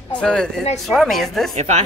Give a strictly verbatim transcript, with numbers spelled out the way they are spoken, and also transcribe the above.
So, uh, Swami, is this? If I